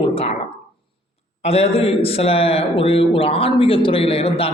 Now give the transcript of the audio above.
ஒரு காலம். அதாவது சில ஒரு ஒரு ஆன்மீக துறையில் இருந்தாங்க.